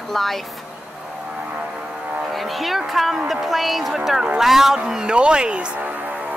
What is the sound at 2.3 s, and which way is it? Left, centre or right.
Speech, centre.